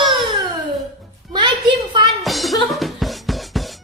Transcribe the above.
ไม้จิ้มฟัน